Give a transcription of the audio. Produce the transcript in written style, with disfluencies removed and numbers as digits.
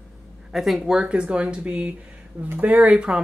I think work is going to be very prominent.